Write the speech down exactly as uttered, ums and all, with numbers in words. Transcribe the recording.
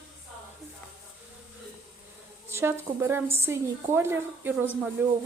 Спочатку беремо синій колір і розмальовуємо.